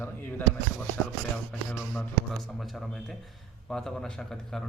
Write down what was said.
ఈ విధంగా అయితే వర్షాలు పడే అవకాశాలు ఉన్నట్లు కూడా సమాచారం అయితే వాతావరణ శాఖ అధికారులు.